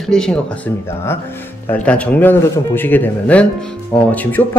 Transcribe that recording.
틀리신 것 같습니다. 자, 일단 정면으로 좀 보시게 되면은 지금 소파.